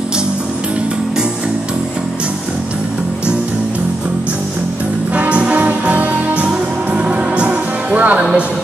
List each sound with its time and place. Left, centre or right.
5.1 s music: right
7.1 s music: right